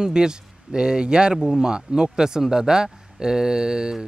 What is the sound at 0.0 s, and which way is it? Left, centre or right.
Speech, centre.